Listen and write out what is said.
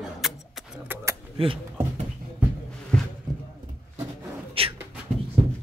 Yur.